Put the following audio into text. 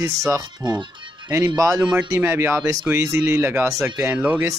सख्त हों, यानी बालू मिट्टी में भी आप इसको इजीली लगा सकते हैं। लोग इस।